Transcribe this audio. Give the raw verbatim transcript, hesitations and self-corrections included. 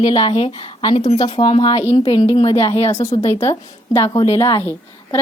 आहे आणि तुमचा फॉर्म हा इन पेंडिंगमध्ये आहे असं सुद्धा इथं दाखवलेलं आहे. तर.